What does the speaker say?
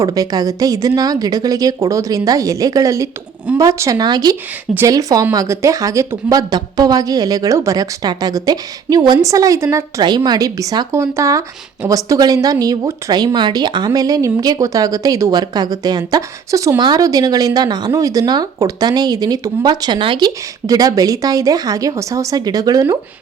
ಕೊಡಬೇಕಾಗುತ್ತೆ. ಇದನ್ನು ಗಿಡಗಳಿಗೆ ಕೊಡೋದ್ರಿಂದ ಎಲೆಗಳಲ್ಲಿ ತುಂಬ ಚೆನ್ನಾಗಿ ಜೆಲ್ ಫಾರ್ಮ್ ಆಗುತ್ತೆ, ಹಾಗೆ ತುಂಬ ದಪ್ಪವಾಗಿ ಎಲೆಗಳು ಬರೋಕ್ಕೆ ಸ್ಟಾರ್ಟ್ ಆಗುತ್ತೆ. ನೀವು ಒಂದ್ಸಲ ಇದನ್ನು ಟ್ರೈ ಮಾಡಿ, ಬಿಸಾಕುವಂತಹ ವಸ್ತುಗಳಿಂದ ನೀವು ಟ್ರೈ ಮಾಡಿ, ಆಮೇಲೆ ನಿಮಗೆ ಗೊತ್ತಾಗುತ್ತೆ ಇದು ವರ್ಕ್ ಆಗುತ್ತೆ ಅಂತ. ಸೊ ಸುಮಾರು ದಿನಗಳಿಂದ ನಾನು ಇದನ್ನು ಕೊಡ್ತಾನೇ ಇದ್ದೀನಿ. ತುಂಬ ಚೆನ್ನಾಗಿ ಗಿಡ ಬೆಳೀತಾ ಇದೆ, ಹಾಗೆ ಹೊಸ ಹೊಸ ಗಿಡಗಳನ್ನು.